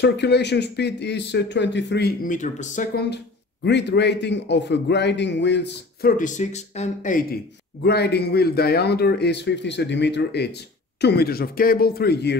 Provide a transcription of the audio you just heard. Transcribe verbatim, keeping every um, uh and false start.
Circulation speed is twenty-three meters per second. Grit rating of grinding wheels thirty-six and eighty. Grinding wheel diameter is fifty centimeters each. two meters of cable, three years.